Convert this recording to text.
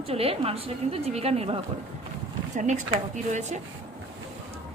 অঞ্চলের মানুষরা কিন্তু জীবিকা নির্বাহ করে। আচ্ছা, নেক্সট দেখো কি রয়েছে।